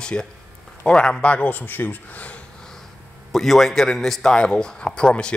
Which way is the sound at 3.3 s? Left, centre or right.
Centre.